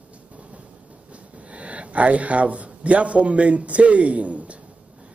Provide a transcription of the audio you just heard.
I have therefore maintained.